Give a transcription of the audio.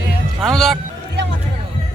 ভালো।